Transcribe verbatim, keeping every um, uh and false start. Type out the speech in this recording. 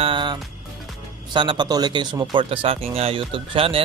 Uh, sana patuloy kayong sumuporta sa aking uh, YouTube channel.